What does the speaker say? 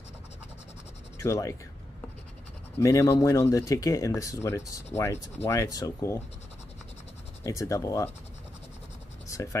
To a like. Minimum win on the ticket, and this is why it's so cool. It's a double up. So if I